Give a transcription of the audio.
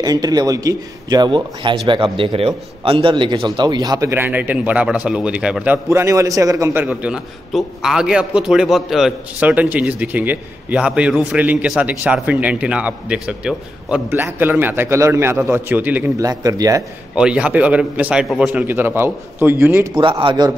Entry level की जो है वो हैचबैक आप देख रहे हो। अंदर लेके चलता हूँ, यहाँ पे ग्रैंड i10 बड़ा बड़ा सा लोगो दिखाई पड़ता है। और पुराने वाले से अगर कंपेयर करते हो ना तो आगे आपको थोड़े बहुत सर्टन चेंजेस दिखेंगे। यहाँ पे रूफ रेलिंग के साथ एक शार्कफिन एंटीना आप देख सकते हो और ब्लैक कलर में आता है, कलर्ड में आता तो अच्छी होती लेकिन ब्लैक कर दिया है। और यहाँ पे अगर मैं साइड प्रोपोर्शनल की तरफ आऊँ तो यूनिट पूरा आगे और